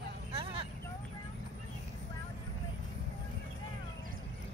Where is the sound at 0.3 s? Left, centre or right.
Right.